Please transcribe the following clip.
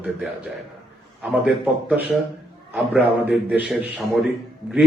দেওয়া যায় না। আমাদের প্রত্যাশা, আমরা আমাদের দেশের সামরিক।